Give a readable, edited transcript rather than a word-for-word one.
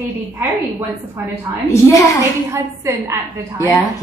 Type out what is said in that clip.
Katy Perry once upon a time. Yeah. Katy Hudson at the time. Yeah.